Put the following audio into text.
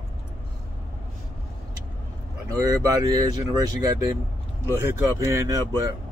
I know everybody, every generation got their little hiccup here and there, but